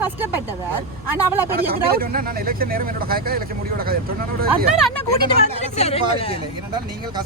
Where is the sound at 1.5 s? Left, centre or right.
Right.